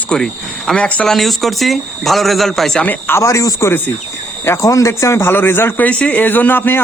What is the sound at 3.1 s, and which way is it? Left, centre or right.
Speech, left.